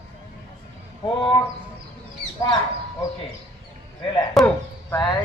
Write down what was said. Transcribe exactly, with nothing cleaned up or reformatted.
Four, five. Okay, relax. Five.